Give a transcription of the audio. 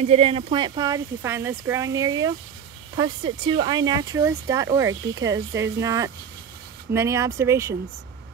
It in a plant pod. If you find this growing near you, post it to inaturalist.org because there's not many observations.